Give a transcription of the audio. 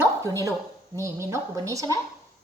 นกอยู่นี่ลูก นี่มีนกอยู่บนนี้ใช่ไหม